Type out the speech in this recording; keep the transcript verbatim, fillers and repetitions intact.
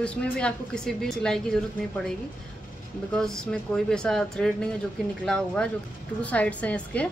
इसमें भी आपको किसी भी सिलाई की ज़रूरत नहीं पड़ेगी, because इसमें कोई भी ऐसा थ्रेड नहीं है जो कि निकला हुआ है, जो टू साइड्स हैं इसके।